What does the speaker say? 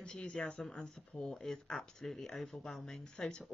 Enthusiasm and support is absolutely overwhelming. So to